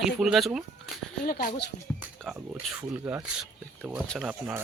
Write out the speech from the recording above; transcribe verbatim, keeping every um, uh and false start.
কি ফুল গাছ গো? এগুলো কাগজ ফুল। কাগজ ফুল গাছ দেখতে পাচ্ছেন আপনারা।